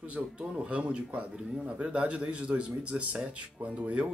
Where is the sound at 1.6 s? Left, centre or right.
Right.